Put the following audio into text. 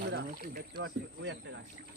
দেখতে পাচ্ছি ওই একটা গাছ।